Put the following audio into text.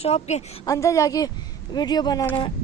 Shop के अंदर जाके वीडियो बनाना।